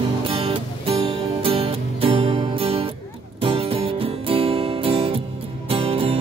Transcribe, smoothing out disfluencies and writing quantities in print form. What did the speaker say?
(no speech)